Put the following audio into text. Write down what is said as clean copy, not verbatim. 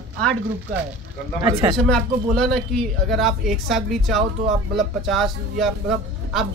8 group का है। अच्छा। जैसे मैं आपको बोला ना कि अगर आप एक साथ भी चाहो तो आप मतलब 50 या मतलब आप।